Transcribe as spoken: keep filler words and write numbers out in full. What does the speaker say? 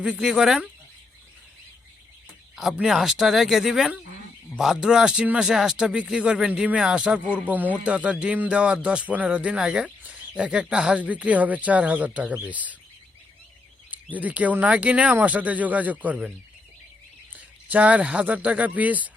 বিক্রি করেন, আপনি হাঁসটা রেখে দিবেন, ভাদ্র আশ্বিন মাসে হাঁসটা বিক্রি করবেন। ডিমে আসার পূর্ব মুহূর্তে, অর্থাৎ ডিম দেওয়ার দশ পনেরো দিন আগে এক একটা হাঁস বিক্রি হবে চার হাজার টাকা পিস। যদি কেউ না কিনে আমার সাথে যোগাযোগ করবেন। চার হাজার টাকা পিস।